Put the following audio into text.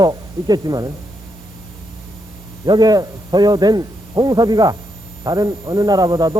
있겠지만 여기에 소요된 공사비가 다른 어느 나라보다도.